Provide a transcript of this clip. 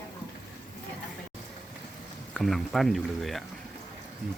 กำลังปั้นอยู่เลยอ่ะ